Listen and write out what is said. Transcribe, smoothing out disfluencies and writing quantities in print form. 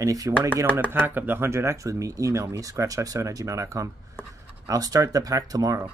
And if you want to get on a pack of the 100X with me, email me, scratchlife7@gmail.com. I'll start the pack tomorrow.